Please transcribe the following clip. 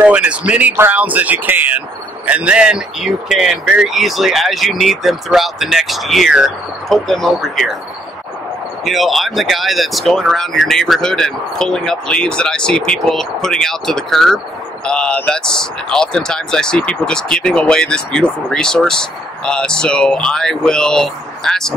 Throw in as many browns as you can, and then you can very easily, as you need them throughout the next year, put them over here. You know, I'm the guy that's going around your neighborhood and pulling up leaves that I see people putting out to the curb. That's oftentimes I see people just giving away this beautiful resource. So I will ask